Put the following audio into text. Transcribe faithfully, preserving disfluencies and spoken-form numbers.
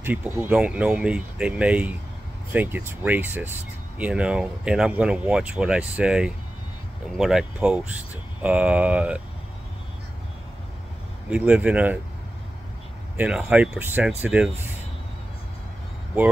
People who don't know me, they may think it's racist, you know, and I'm gonna watch what I say and what I post. Uh, we live in a in a hypersensitive world.